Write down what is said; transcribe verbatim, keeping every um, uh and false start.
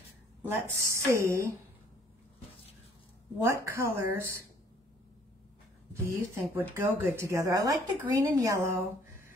Let's see what colors do you think would go good together. I like the green and yellow.